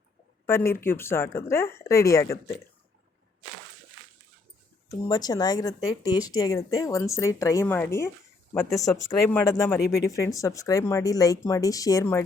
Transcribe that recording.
Paneer cubes ಹಾಕಿದ್ರೆ ready ಆಗುತ್ತೆ. ತುಂಬ ಚೆನ್ನಾಗಿರುತ್ತೆ, ಟೇಸ್ಟಿಯಾಗಿರುತ್ತೆ. ಒಂದ್ಸಲಿ ಟ್ರೈ ಮಾಡಿ. ಮತ್ತು ಸಬ್ಸ್ಕ್ರೈಬ್ ಮಾಡೋದನ್ನ ಮರಿಬೇಡಿ ಫ್ರೆಂಡ್ಸ್. ಸಬ್ಸ್ಕ್ರೈಬ್ ಮಾಡಿ, ಲೈಕ್ ಮಾಡಿ, ಶೇರ್ ಮಾಡಿ.